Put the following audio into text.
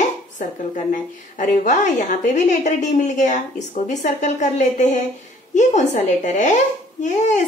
Circle करना है। अरे वाह, यहाँ पे भी लेटर डी मिल गया, इसको भी सर्कल कर लेते हैं। ये कौन सा लेटर है? यस।